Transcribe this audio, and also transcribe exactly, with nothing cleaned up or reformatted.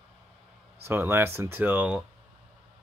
So it lasts until